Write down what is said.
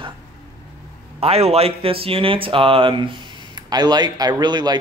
I like this unit. I really like